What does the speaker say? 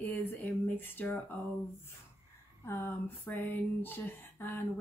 Is a mixture of French and